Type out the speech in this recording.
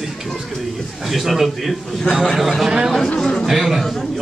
Què vols que digui? Si està tot dit. A veure.